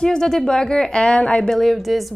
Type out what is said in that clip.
Use the debugger, and I believe this